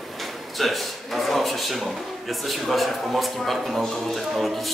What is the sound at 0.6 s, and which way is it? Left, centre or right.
Speech, centre.